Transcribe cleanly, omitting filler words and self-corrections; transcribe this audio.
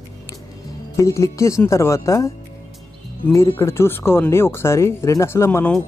ఇది క్లిక్ చేసిన తర్వాత మీరు ఇక్కడ చూసుకోండి ఒకసారి రెండు. అసలు మనం